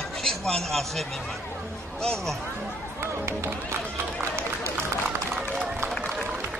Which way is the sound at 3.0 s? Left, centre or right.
Right.